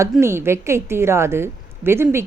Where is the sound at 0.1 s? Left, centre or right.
Centre.